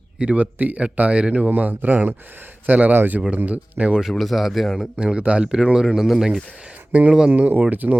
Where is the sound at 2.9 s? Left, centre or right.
Right.